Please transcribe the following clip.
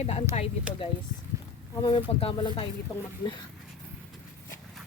Daan tayo dito, guys. Baka mamaya pagkamalan tayo ditong magna.